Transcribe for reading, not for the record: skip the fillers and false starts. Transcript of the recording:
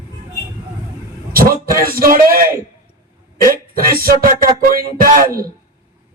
ছত্তিশগড়ে 3100 টাকা কুইন্টাল।